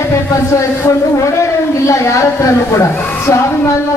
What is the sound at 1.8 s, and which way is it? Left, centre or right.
Speech, left.